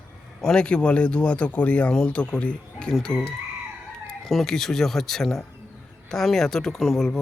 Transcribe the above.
অনেকে বলে দোয়া তো করি, আমল তো করি, কিন্তু কোনো কিছু যে হচ্ছে না। তা আমি এতটুকুন বলবো।